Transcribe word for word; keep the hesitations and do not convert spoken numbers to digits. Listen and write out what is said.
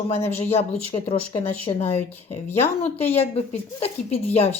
У мене вже яблучки трошки починають в'янути, якби під, ну, такі підв'явші.